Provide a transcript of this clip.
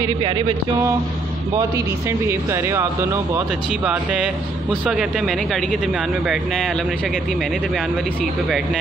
मेरे प्यारे बच्चों, बहुत ही डिसेंट बिहेव कर रहे हो आप दोनों, बहुत अच्छी बात है। मुस्तफ़ा कहते हैं मैंने गाड़ी के दरमियान में बैठना है, अलम निशा कहती है मैंने दरमियान वाली सीट पे बैठना है।